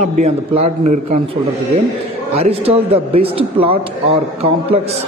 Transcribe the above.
அப்படி அந்த பிளாட்னு இருக்கான்னு சொல்கிறதுக்கு Aristotle the best plot are complex.